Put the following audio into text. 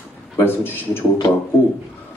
말씀 주시면 좋을 것 같고.